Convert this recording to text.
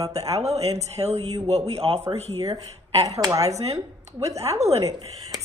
About the aloe and tell you what we offer here at Horizen with aloe in it.